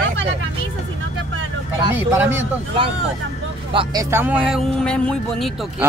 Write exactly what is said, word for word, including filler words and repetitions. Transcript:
No para la camisa, sino que para lo que... Para mí, para mí entonces. Blanco. No, tampoco. Va, estamos en un mes muy bonito. Que